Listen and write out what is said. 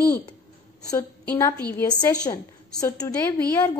Meat. So in our previous session. So today we are